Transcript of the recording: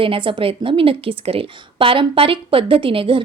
देण्याचा प्रयत्न मी नक्कीच करेल. पारंपरिक पद्धतीने घर.